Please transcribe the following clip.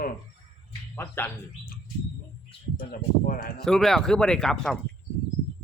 วัดจันทร์ เพิ่นก็บ่พอหลายเนาะ สรุปแล้วคือบ่ได้กลับซ้ำ